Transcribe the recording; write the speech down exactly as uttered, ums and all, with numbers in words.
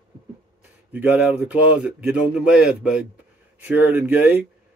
You got out of the closet. Get on the meds, babe. Sheridan Gay.